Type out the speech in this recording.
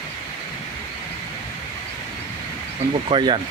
มันบ่ค่อยย้าน